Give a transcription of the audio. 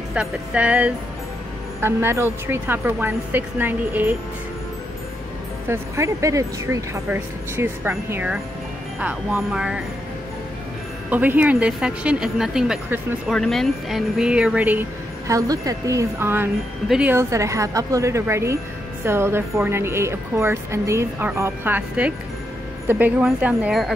Next up, it says a metal tree topper one, $6.98. So there's quite a bit of tree toppers to choose from here at Walmart. Over here in this section is nothing but Christmas ornaments, and we already have looked at these on videos that I have uploaded already. So they're $4.98, of course, and these are all plastic. The bigger ones down there are